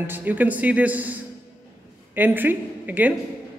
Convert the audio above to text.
You can see this entry again.